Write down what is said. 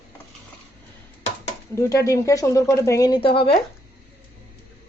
দুইটা ডিমকে সুন্দর করে ভেঙে নিতে হবে।